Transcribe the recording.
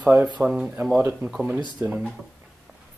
Fall von ermordeten Kommunistinnen.